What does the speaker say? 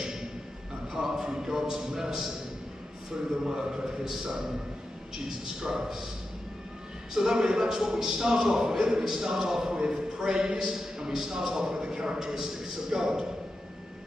Apart from God's mercy through the work of his Son, Jesus Christ. So that's what we start off with. We start off with praise, and we start off with the characteristics of God.